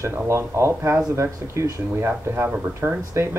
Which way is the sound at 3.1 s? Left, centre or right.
Right.